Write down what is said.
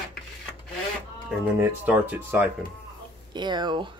And then it starts its siphon. Ew.